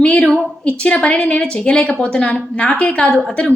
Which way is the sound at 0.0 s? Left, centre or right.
Left.